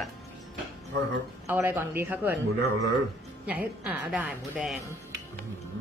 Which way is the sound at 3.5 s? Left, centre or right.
Centre.